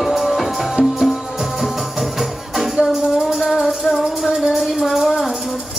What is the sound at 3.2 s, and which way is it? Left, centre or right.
Music, centre.